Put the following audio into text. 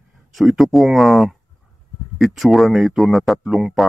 So ito pong itsura na ito na tatlong